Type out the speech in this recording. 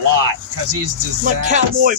Lot. Because he's My cowboy.